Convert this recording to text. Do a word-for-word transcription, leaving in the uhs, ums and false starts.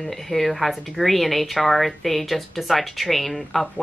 Who has a degree in H R, they just decide to train up.